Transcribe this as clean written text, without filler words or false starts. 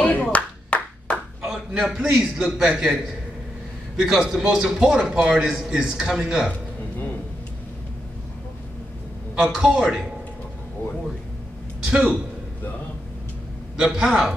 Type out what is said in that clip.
Now please look back at, because the most important part is coming up. According to the power.